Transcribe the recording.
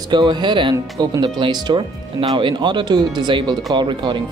Go ahead and open the Play Store. And now in order to disable the call recording